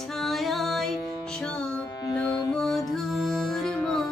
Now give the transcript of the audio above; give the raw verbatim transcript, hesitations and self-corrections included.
ছায়ায় স্বপ্ন মধুর।